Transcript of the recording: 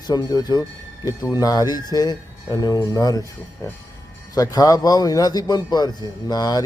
સમજો છો કે તું નારી છે અને હું નર છું. સખા ભાવ એનાથી પણ પર છે. નારી.